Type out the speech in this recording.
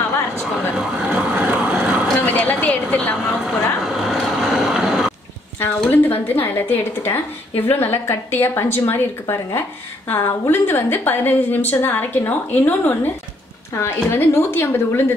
மாவை அரைச்சிக்கோங்க. நம்ம இது எல்லாத்தையும் எடுத்துடலாம். மாவு பூரா உளுந்து வந்து நான் எல்லாத்தையும் எடுத்துட்டேன். எவ்வளோ நல்லா கட்டியாக பஞ்சு மாதிரி இருக்குது பாருங்கள். உளுந்து வந்து 15 நிமிஷம் தான் அரைக்கணும். இன்னொன்று ஒன்று, இது வந்து 150 உளுந்து.